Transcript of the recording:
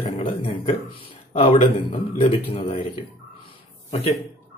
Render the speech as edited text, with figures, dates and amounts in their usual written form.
നിങ്ങൾക്ക് അവിടെ നിന്നും ലഭിക്കുന്നതായിരിക്കും. ഓക്കെ.